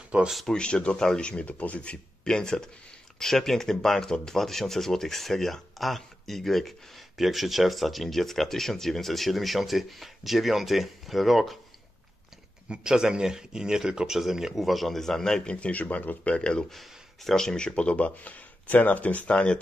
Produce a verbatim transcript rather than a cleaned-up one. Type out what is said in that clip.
Spójrzcie, dotarliśmy do pozycji pięćset. Przepiękny banknot, dwa tysiące złotych, seria A Y, pierwszego czerwca, Dzień Dziecka, tysiąc dziewięćset siedemdziesiąty dziewiąty rok. Przeze mnie i nie tylko przeze mnie uważany za najpiękniejszy banknot P R L u. Strasznie mi się podoba. Cena w tym stanie.